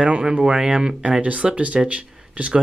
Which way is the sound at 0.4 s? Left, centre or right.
Centre.